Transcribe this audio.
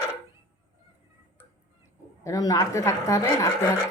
এরকম নাড়তে থাকতে হবে, নাড়তে থাকতে।